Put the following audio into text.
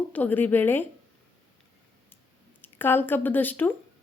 ತೊಗರಿಬೇಳೆ, 1/4 ಕಪ್ದಷ್ಟು.